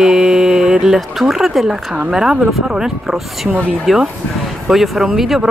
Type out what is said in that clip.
E il tour della camera ve lo farò nel prossimo video. Voglio fare un video proprio.